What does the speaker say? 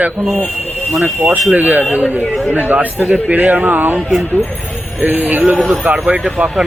এখনো মানে কষ লেগে আছে, এই যে মানে গাছ থেকে পেড়ে আনা আম কিন্তু এগুলো কিন্তু কার্বাইডে পাকা।